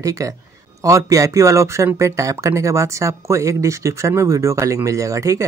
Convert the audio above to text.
ठीक है। और PIP वाला ऑप्शन पे टैप करने के बाद से आपको एक डिस्क्रिप्शन में वीडियो का लिंक मिल जाएगा, ठीक है।